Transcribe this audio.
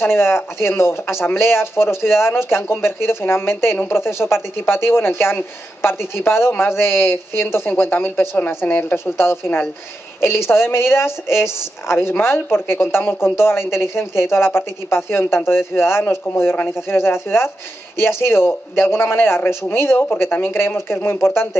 Se han ido haciendo asambleas, foros ciudadanos que han convergido finalmente en un proceso participativo en el que han participado más de 150.000 personas en el resultado final. El listado de medidas es abismal porque contamos con toda la inteligencia y toda la participación tanto de ciudadanos como de organizaciones de la ciudad y ha sido de alguna manera resumido porque también creemos que es muy importante.